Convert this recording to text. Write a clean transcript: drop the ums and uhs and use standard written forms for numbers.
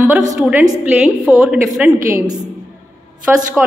Number of students playing 4 different games. First column.